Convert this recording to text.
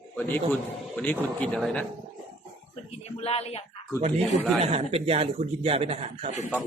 วันนี้คุณกินอะไรนะ คุณกินเอมูล่าหรือยังคะ คุณ วันนี้คุณกินอาหารเป็นยาหรือคุณกินยาเป็นอาหารครับ ถูกต้อง